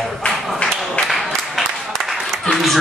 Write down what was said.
Use your